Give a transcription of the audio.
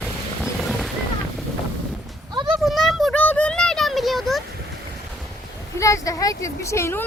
Abla, bunların burada olduğunu nereden biliyordun? Plajda herkes bir şeyini.